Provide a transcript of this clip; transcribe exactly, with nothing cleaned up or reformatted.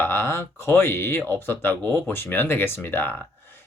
거의 없었다고 보시면 되겠습니다.